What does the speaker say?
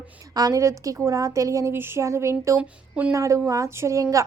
అనిరుద్ధ్కి కూడా తెలియని విషయాలు వింటూ ఉన్నాడు ఆశ్చర్యంగా.